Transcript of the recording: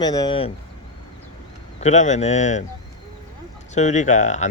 그러면은 소율이가 안.